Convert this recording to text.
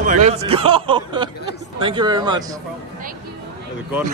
Let's go! Thank you very much. Thank you. Also Gordon.